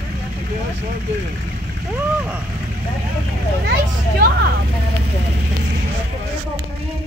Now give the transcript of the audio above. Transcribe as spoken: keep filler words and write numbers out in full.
Yes, I did. Oh. Nice job.